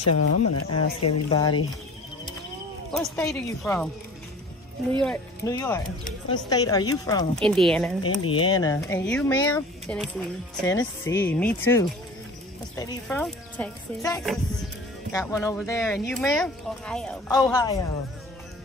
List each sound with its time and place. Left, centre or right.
0.0 s speech: left
1.3 s speech: centre
2.9 s speech: centre
5.0 s speech: centre
8.3 s speech: centre